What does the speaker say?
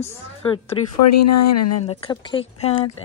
For $3.49, and then the cupcake pans.